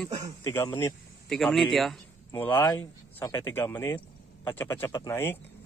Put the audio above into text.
3 menit. 3 menit ya. Mulai sampai 3 menit, cepat-cepat naik.